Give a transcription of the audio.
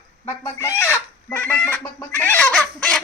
Bak bak bak. Bak bak bak bak bak bak.